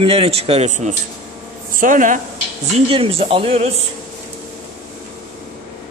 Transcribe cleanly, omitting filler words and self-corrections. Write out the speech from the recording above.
Pimlerini çıkarıyorsunuz. Sonra zincirimizi alıyoruz.